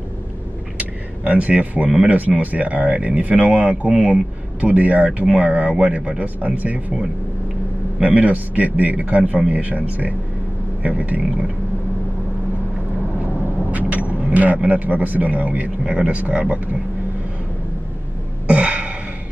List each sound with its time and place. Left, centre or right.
0.7 s speech: right
13.7 s speech: right
18.5 s a sound: centre